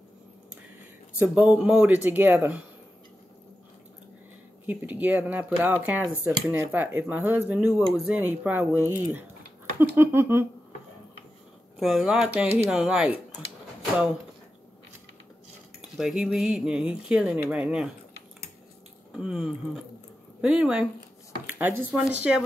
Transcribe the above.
To mold it together. Keep it together. And I put all kinds of stuff in there. If my husband knew what was in it, he probably wouldn't eat it. So a lot of things he don't like. So, but he be eating it. He killing it right now. But anyway, I just wanted to share.